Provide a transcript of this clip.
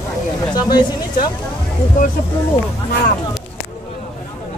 Sampai sini jam? Pukul 10 malam.